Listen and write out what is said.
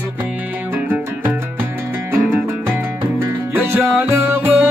يا جعل.